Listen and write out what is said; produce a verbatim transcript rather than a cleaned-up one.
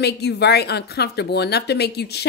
Make you very uncomfortable, enough to make you check.